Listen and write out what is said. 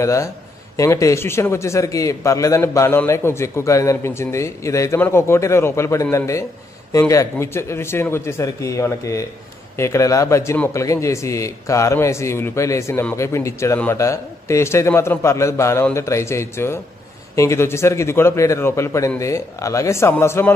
కదా. ఇంకా టేస్ట్ విషయానికి వచ్చేసరికి పర్లేదండి, బాగానే ఉన్నాయి, కొంచెం ఎక్కువ కాలింది అనిపించింది. ఇదైతే మనకు ఒక్కొక్కటి 20 రూపాయలు పడిందండి. ఇంకా ఎగ్ మిక్చర్ విషయానికి వచ్చేసరికి మనకి ఇక్కడ ఇలా బజ్జీని ముక్కలకింద చేసి కారం వేసి ఉల్లిపాయలు వేసి నిమ్మకాయ పిండి ఇచ్చాడనమాట. టేస్ట్ అయితే మాత్రం పర్లేదు, బాగానే ఉంది, ట్రై చేయొచ్చు. ఇంక ఇది వచ్చేసరికి ఇది కూడా ప్లేట్ 20 రూపాయలు పడింది. అలాగే సమ్మర్స్లో మనం